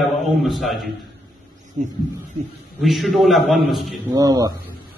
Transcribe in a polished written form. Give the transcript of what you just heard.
Our own masajid. We should all have one masjid. Wow.